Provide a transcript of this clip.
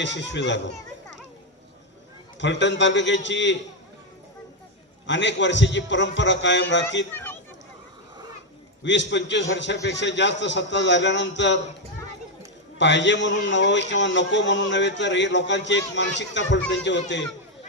यशस्वी झालो. फलटण तालुक्याची अनेक वर्षाची परंपरा कायम राखीत 20-25 वर्षापेक्षा जास्त सत्ता झाल्यानंतर पाहिजे म्हणून नव्हे किंवा नको म्हणून नव्हे, तर ही लोकांची एक मानसिकता फलटणची होते.